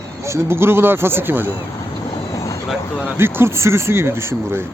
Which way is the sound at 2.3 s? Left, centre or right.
Left.